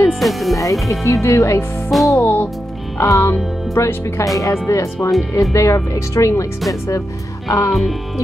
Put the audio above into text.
Expensive to make. If you do a full brooch bouquet as this one, they are extremely expensive. You